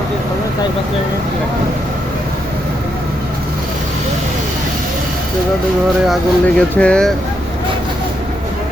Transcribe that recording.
জাদুঘরে আগুন লেগেছে।